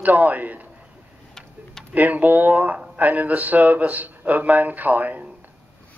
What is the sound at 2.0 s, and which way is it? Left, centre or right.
Speech, right.